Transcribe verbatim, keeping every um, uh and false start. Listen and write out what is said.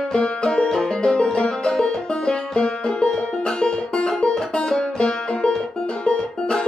(no speech)